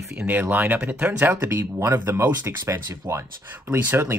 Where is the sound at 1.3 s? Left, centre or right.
Right.